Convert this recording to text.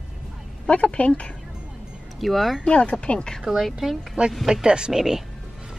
Like a pink. You are? Yeah, like a pink. Like a light pink? Like this, maybe.